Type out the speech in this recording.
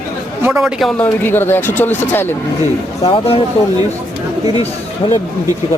মোটামুটি কেমন দামে বিক্রি করা যায়? 140 তো চাইলেন। জি, চাওয়া দাম হলো 40, 30 হলে বিক্রি করা।